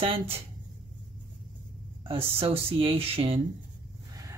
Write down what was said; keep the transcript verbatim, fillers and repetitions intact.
Association.